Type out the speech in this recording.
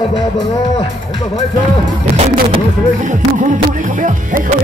Barbara, immer weiter. Komm dazu, komm dazu, komm her. Hey, komm her.